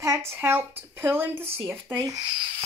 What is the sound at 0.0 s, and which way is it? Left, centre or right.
Speech, right.